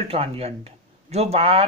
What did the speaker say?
Transient जो बाहर।